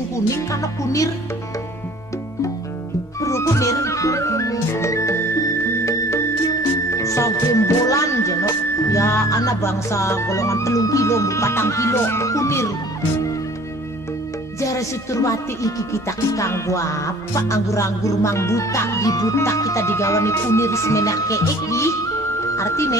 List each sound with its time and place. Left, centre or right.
0.3 s music: left
3.2 s music: left
14.6 s music: left